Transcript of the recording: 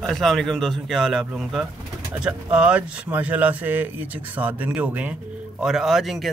अस्सलाम वालेकुम दोस्तों, क्या हाल है आप लोगों का। अच्छा, आज माशाल्लाह से ये चिक 7 दिन के हो गए हैं और आज इनके।